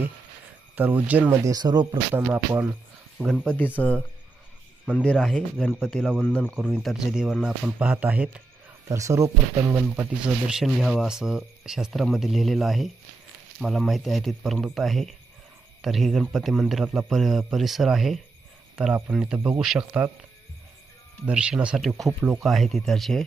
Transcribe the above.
तर उज्जैनमध्ये सर्वप्रथम आपण गणपतीचं मंदिर आहे. गणपतीला वंदन करून इतरच्या देवांना आपण पाहत आहेत. तर सर्वप्रथम गणपतीचं दर्शन घ्यावं असं शास्त्रामध्ये लिहिलेलं आहे. मला माहिती आहे तिथपर्यंत आहे. तर हे गणपती मंदिरातला परिसर आहे. तर आपण इथं बघू शकतात, दर्शनासाठी खूप लोक आहेत इथलचे.